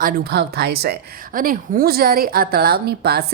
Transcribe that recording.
અનુભવ થાય છે. અને હું જ્યારે આ તળાવની પાસે